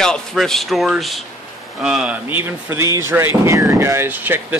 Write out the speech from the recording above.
Out thrift stores, even for these right here, guys. Check this.